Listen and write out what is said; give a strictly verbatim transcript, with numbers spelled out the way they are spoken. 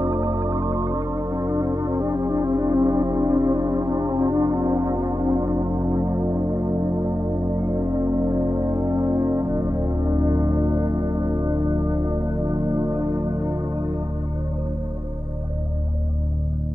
(no speech)